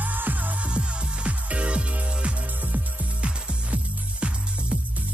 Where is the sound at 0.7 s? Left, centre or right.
Right.